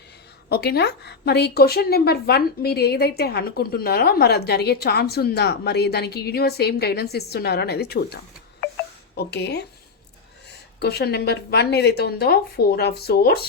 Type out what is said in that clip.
ఓకేనా? మరి question number 1 మీరు ఏదైతే అనుకుంటున్నారో మరి అది జరిగే ఛాన్స్ ఉందా, మరి దానికి యూనివర్స్ ఏం గైడెన్స్ ఇస్తున్నారో అనేది చూద్దాం. Okay, question number 1 ఏదైతే ఉందో 4 ఆఫ్ సోర్స్.